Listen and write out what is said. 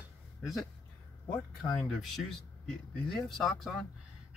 Is it? What kind of shoes? Does he have socks on?